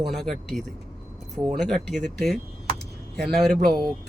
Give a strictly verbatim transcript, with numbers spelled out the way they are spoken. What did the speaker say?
ഫോണാണ് കട്ട് ചെയ്ത്. Phone cut ചെയ്തിട്ട് എന്നെ അവർ ബ്ലോക്ക്.